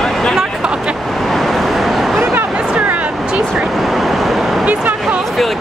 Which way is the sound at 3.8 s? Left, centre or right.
Centre.